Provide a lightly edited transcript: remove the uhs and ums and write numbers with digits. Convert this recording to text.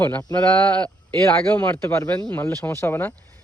আপনারা এর আগেও মারতে পারবেন, মারলে সমস্যা হবে না।